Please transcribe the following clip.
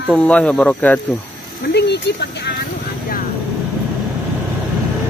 Warahmatullahi wabarakatuh. Mending iki pakai anu aja.